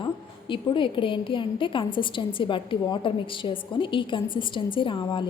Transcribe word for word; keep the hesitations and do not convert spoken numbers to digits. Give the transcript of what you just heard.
ఇప్పుడు ఇక్కడ ఏంటి అంటే కన్సిస్టెన్సీ బట్టి వాటర్ మిక్స్ చేసుకొని ఈ కన్సిస్టెన్సీ రావాలి.